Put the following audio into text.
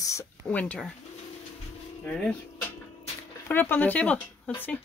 Winter. There it is. Put it up on the table. Let's see.